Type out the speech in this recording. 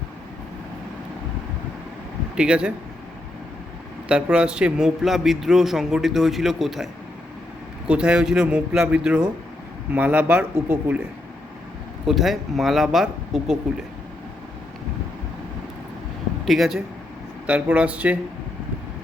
ঠিক আছে, তারপর আসছে মোপলা বিদ্রোহ সংগঠিত হয়েছিল কোথায়? কোথায় হয়েছিল মোপলা বিদ্রোহ? মালাবার উপকূলে। কোথায়? মালাবার উপকূলে। ঠিক আছে, তারপর আসছে।